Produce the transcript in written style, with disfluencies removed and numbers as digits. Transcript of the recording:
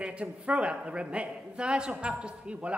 And throw out the remains. I shall have to see what